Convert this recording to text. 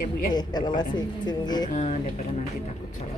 Ya Bu ya. Nggih, karena masih kecil nggih. Daripada nanti takut salah.